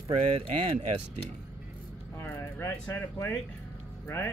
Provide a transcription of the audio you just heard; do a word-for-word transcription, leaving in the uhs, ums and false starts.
Spread and S D. All right, right side of plate, right?